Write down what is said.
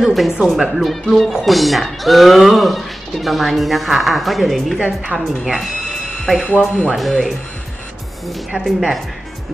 ดูเป็นทรงแบบลุคลูกคุณอะเออ เป็นประมาณนี้นะคะ อ่ะก็เดี๋ยวเลลี่จะทำอย่างเงี้ย ไปทั่วหัวเลย นี่ถ้าเป็นแบบ